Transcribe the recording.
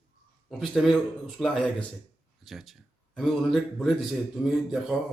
Office টাইমে স্কুলে আয়া গেছে। আচ্ছা, আচ্ছা। আমি ওনাদের বলে দিছি, তুমি দেখো।